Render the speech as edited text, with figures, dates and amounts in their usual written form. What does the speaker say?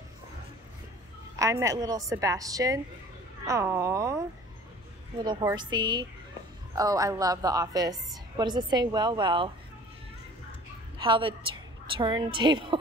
I met little Sebastian. Aw, little horsey. Oh, I love The Office. What does it say? Well, well. How the turntables.